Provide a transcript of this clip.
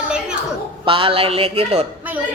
เล็กที่สุด ปลาอะไรเล็กที่สุด ไม่รู้